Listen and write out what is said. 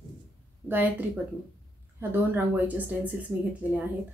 गायत्री पद्म ह्या दोन रांगोळीचे स्टेन्सिल्स मी घेतलेले आहेत.